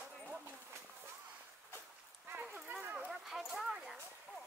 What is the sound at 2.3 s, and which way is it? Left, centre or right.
Dog, right.